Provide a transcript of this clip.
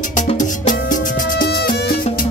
(no speech)